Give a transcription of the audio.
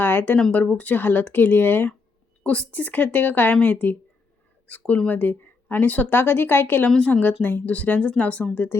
काय त्या नंबर बुकची हालत केली आहे. कुस्तीच खेळते का काय माहिती स्कूलमध्ये. आणि स्वतः कधी काय केलं म्हणून सांगत नाही, दुसऱ्यांचंच नाव सांगते. तर.